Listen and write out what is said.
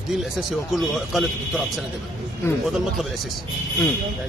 الدين الأساسي هو كله اقاله الدكتور عبد السند امام، هو ده المطلب الأساسي. يعني.